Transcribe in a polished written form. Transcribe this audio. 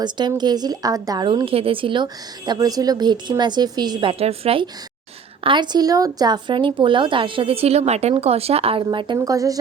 First time খেয়েছি আর দারুণ খেতে ছিল। তারপরে ছিল ভেটকি মাছের fish batter fry, আর ছিল জাফরানি পোলাও, তার সাথে ছিল মাটন কষা। আর মাটন কষার